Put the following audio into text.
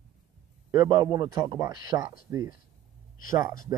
Everybody want to talk about shots this, shots that.